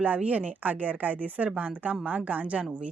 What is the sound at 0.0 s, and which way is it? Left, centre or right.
A woman's voice, right.